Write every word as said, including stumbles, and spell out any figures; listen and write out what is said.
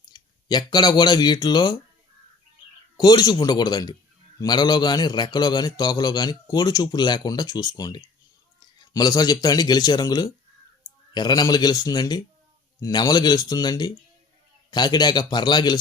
ఎక్కడ కూడా వీటిలో కోడి చూపు ఉండకూడదండి. మెడలో కానీ, రెక్కలో కానీ, తోకలో కానీ కోడి చూపులు లేకుండా చూసుకోండి. మరోసారి చెప్తా అండి, గెలిచే రంగులు ఎర్ర నెమలు గెలుస్తుందండి, నెమలు గెలుస్తుందండి, కాకిడాక పర్లా గెలుస్తుంది.